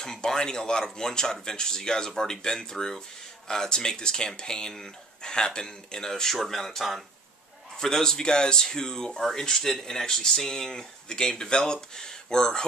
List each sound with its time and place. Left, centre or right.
0.0 s speech: centre